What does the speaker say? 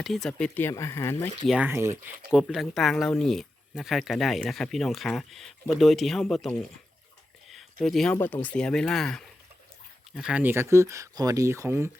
ที่จะไปเตรียมอาหารมาเกียให้กบต่างๆเหล่านี้นะคะก็ได้นะคะ พี่น้องคะบ่โดยที่เราบ่ต้องเสียเวลา นะคะ นี่ก็คือข้อดีของ